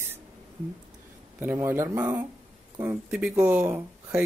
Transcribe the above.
Tenemos el armado con típico high.